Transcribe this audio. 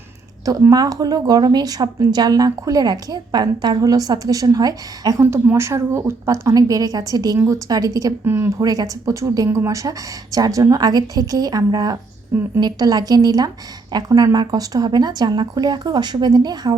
তো মা হলো গরমে সব জানলা খুলে রাখে, তার হলো সাফোকেশন হয়। এখন তো মশারও উৎপাত অনেক বেড়ে গেছে, ডেঙ্গু চারিদিকে ভরে গেছে, প্রচুর ডেঙ্গু মশা, যার জন্য আগের থেকেই আমরা নেটটা লাগিয়ে নিলাম। এখন আর মার কষ্ট হবে না, জানলা খুলে রাখুক, অসুবিধা নেই, হাওয়া।